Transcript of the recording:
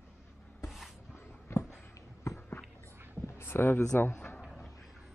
Essa é a visão.